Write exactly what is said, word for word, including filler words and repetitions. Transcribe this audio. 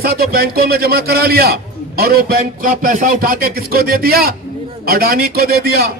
तो बैंकों में जमा करा लिया और वो बैंक का पैसा उठा के किसको दे दिया? अडानी को दे दिया।